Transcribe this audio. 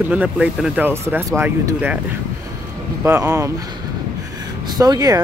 Manipulate than adults, so that's why you do that. But so yeah.